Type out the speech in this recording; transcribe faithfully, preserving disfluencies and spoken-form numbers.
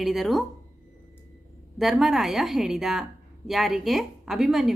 ಹೇಳಿದರು? ಧರ್ಮರಾಯ ಹೇಳಿದ. ಯಾರಿಗೆ? ಅಭಿಮನ್ಯು.